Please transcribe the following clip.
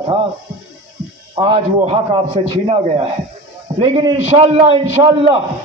था, आज वो हक आपसे छीना गया है। लेकिन इंशाअल्लाह इंशाअल्लाह।